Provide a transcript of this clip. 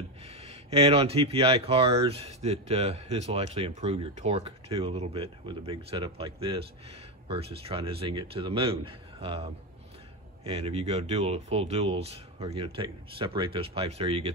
And on TPI cars, that this will actually improve your torque too a little bit with a big setup like this versus trying to zing it to the moon. And if you go full duals, or you know, separate those pipes there, you get